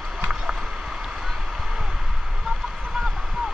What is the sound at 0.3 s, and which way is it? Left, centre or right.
Rowboat, centre.